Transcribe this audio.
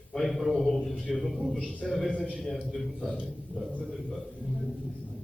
Мають право голосу всі однаково, тому що це визначення депутатів. Так, це депутати.